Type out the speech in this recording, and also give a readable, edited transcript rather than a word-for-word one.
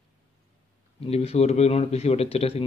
ये भी 100 रुपये के नोट, PC Bhattacharya.